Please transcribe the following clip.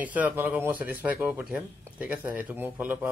নিশ্চয় আপোনালোকক মই ছেটিছফাই কৰি পঠিয়াম, ঠিক আছে? সেইটো মোৰ ফালৰ পৰা।